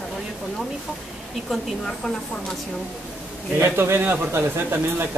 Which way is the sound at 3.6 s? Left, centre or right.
Right.